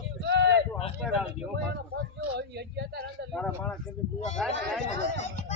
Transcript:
તારા માણસ.